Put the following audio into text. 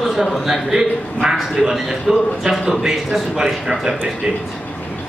छ भन्दाखेरि मार्क्सले भने जस्तो जस्तो बेस छ सुपर स्ट्रक्चर त्यस्तै हुन्छ।